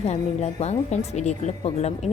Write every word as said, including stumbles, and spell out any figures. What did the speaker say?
Family vlog. வாங்க friends, வீடியோக்குள்ளே போகலாம்.